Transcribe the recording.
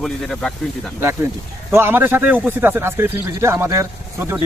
বলি যে এটা ব্র্যাক 20 ধান। ব্র্যাক 20। তো আমাদের সাথে উপস্থিত আছেন আজকের এই ফিল্ড ভিজিটে আমাদের শ্রদ্ধেয়।